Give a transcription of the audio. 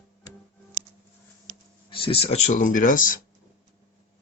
Ses açalım biraz.